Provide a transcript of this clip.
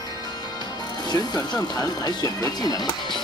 旋转转盘来选择技能。